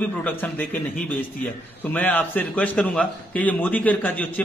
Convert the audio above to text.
Protection दे के नहीं भेजती है। तो मैं आपसे रिक्वेस्ट करूंगा कि ये मोदी केयर का जो चिप।